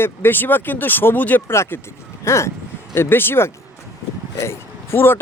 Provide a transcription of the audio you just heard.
বেশিরভাগ কিন্তু সবুজে প্রাকৃতিক, হ্যাঁ, বেশিরভাগই এই পুরোটা।